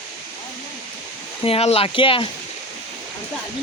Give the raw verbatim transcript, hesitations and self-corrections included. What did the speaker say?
आणि हा लाक्या.